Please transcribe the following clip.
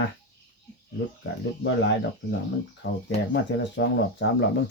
หลุดก็หลุดบ่หลายดอกพี่น้อง มันเข้าแตกมาเทื่อละสองรอบสามรอบ บาง